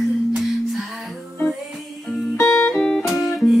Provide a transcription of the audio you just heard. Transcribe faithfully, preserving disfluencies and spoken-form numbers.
Could fly away.